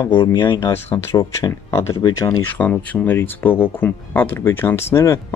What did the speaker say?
որ միայն այս խնդրով չեն Ադրբեջանի իշխանություններից բողոքում։ Ադրբեջանցիները։